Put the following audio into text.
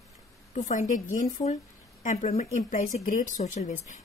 To find a gainful employment implies a great social waste.